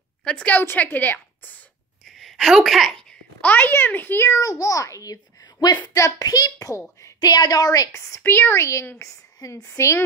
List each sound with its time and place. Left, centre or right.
0.2 s a woman's voice: centre
0.6 s a woman's voice: left
2.0 s a child's voice: centre; by 4.3 s left
4.3 s a child's voice: left
5.9 s speech: left
6.2 s a child's voice: left
8.2 s speech: left